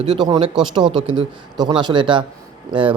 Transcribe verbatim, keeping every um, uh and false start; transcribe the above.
যদিও তখন অনেক কষ্ট হতো, কিন্তু তখন আসলে এটা।